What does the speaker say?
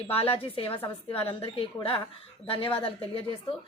బాలాజీ సేవా సంస్థ వారందరికీ కూడా ధన్యవాదాలు తెలియజేస్తూ.